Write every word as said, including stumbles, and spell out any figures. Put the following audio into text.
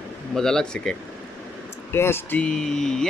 মজা লাগছে cake, tasty.